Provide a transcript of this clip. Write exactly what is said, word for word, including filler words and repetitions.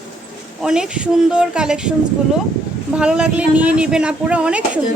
অনেক সুন্দর কালেকশনসগুলো, ভালো লাগলে নিয়ে নেবেন আপুরা, অনেক সুন্দর।